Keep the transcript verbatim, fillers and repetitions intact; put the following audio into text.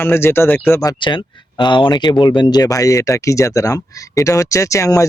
সামনে যেটা দেখতে পাচ্ছেন, অনেকে বলবেন যে ভাই এটা কি জাতের আম? এটা হচ্ছে চ্যাংমাই।